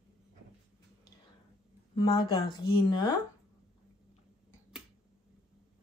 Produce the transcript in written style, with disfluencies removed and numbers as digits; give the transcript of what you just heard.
Margarine.